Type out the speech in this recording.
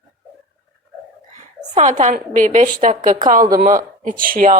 Zaten bir 5 dakika kaldı mı hiç yağ.